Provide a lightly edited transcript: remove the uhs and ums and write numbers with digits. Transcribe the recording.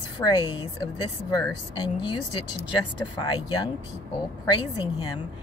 Phrase of this verse and used it to justify young people praising him.